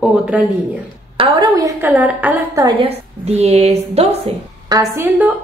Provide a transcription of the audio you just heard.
Otra línea. Ahora voy a escalar a las tallas 10, 12, haciendo